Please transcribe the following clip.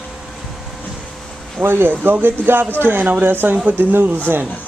Well, yeah, go get the garbage can over there so you can put the noodles in.